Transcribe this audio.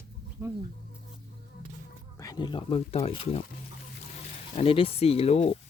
ไป เดี๋ยวเลาะเบิ่งต่ออีกพี่น้อง อันนี้ได้สี่ลูก